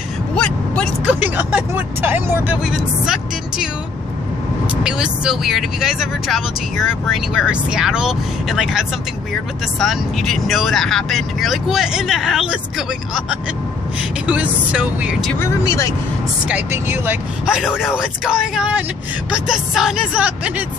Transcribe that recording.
What is going on? What time warp have we been sucked into? It was so weird. If you guys ever traveled to Europe or anywhere, or Seattle, and like had something weird with the sun, you didn't know that happened, and you're like, what in the hell is going on? It was so weird. Do you remember me like Skyping you like, I don't know what's going on, but the sun is up and it's